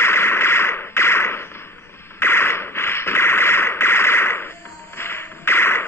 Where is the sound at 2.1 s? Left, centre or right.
Left.